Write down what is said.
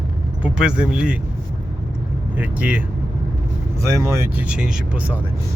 Пупи землі, які займають ті чи інші посади.